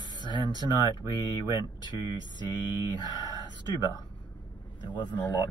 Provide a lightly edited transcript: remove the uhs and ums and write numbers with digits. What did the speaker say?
And tonight we went to see Stuber. There wasn't a lot